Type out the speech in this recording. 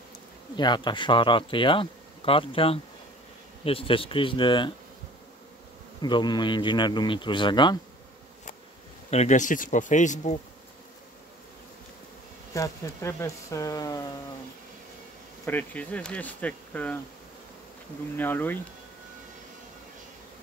Iată așa arată ea, cartea este scris de domnul inginer Dumitru Zăgan. Îl găsiți pe Facebook. Ceea ce trebuie să precizez este că dumnealui